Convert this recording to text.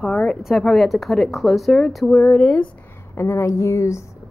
Part, so I probably had to cut it closer to where it is, and then I used